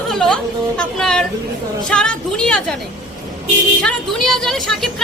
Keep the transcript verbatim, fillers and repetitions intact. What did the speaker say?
হলো আপনার সারা দুনিয়া জানে, সারা দুনিয়া জানে শাকিব খান।